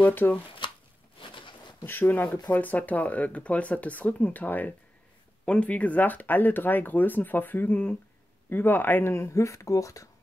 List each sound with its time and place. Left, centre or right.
0.0 s speech: left
1.9 s speech: left
5.4 s speech: centre; by 9.1 s left
9.1 s speech: left